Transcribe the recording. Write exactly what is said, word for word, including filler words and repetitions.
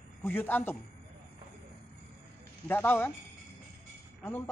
Buyut antum? Enggak tahu kan? Antum.